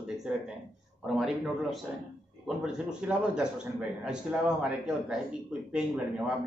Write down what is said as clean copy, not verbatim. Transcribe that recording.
देखते रहते हैं और हमारे भी नोडल अफसर हैं उन पर। फिर उसके अलावा 10% बेड है। इसके अलावा हमारे क्या होता है कि कोई पेइंग बेड में आप।